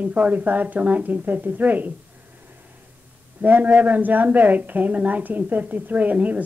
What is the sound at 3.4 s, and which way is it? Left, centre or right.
A woman's voice, right.